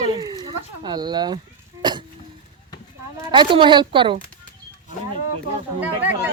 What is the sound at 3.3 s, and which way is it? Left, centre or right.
Speech, centre.